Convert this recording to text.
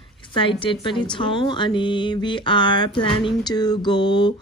Excited पनि छौँ अनि we are planning to go.